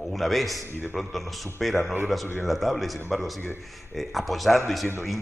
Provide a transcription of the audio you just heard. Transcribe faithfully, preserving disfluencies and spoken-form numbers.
Una vez y de pronto no supera, no logra subir en la tabla y sin embargo sigue eh, apoyando y siendo.